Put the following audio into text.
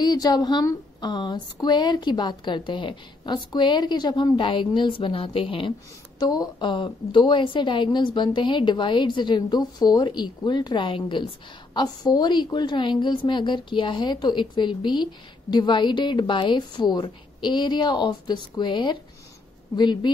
जब हम स्क्वायर की बात करते हैं और स्क्वायर के जब हम डायगोनल्स बनाते हैं तो दो ऐसे डायगोनल्स बनते हैं, divides it into 4 equal triangles. अब 4 इक्वल ट्रायंगल्स में अगर किया है तो it will be divided by 4। Area of the square will be